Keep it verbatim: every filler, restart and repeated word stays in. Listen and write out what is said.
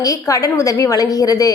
வங்கி கடன் உதவி வழங்குகிறது.